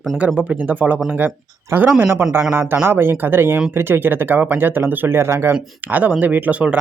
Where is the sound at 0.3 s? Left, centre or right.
Right.